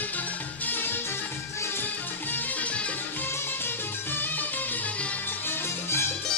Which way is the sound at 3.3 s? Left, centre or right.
Left.